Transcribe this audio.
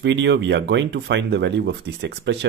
Video we are going to find the value of this expression.